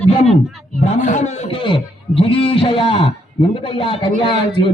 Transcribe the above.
బ్రహ్మలోకే జిగీషయ. ఎందుకయ్యా కన్యా?